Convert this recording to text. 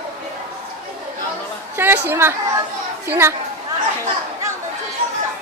现在行吗？行了。